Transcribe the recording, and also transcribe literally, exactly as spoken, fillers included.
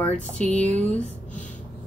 Words to use.